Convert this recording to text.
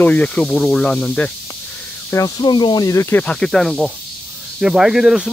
위에 그거 보러 올라왔는데 그냥 수변공원이 이렇게 바뀌었다는 거. 말 그대로.